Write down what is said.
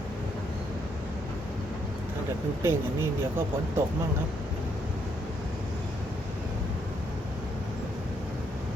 ถ้าแดดเปรี้ยงๆอย่างนี้เดี๋ยวก็ฝนตกมั่งครับ